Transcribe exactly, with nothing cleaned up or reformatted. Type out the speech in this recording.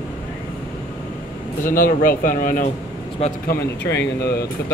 There's another rail fan I know. It's about to come in the train, and the, the